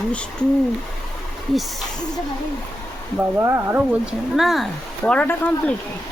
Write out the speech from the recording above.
দুষ্টু, ইস বাবা, আরও বলছে না, পড়াটা কমপ্লিট।